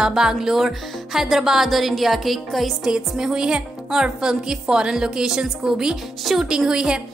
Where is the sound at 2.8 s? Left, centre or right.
Centre.